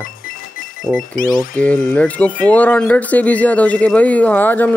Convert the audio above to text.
Okay okay let's go. 400 से भी ज़्यादा हो चुके भाई। आज हम।